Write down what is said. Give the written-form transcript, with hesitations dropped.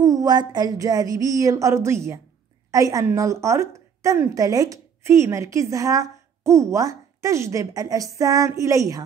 قوة الجاذبية الأرضية، أي أن الأرض تمتلك في مركزها قوة تجذب الأجسام إليها.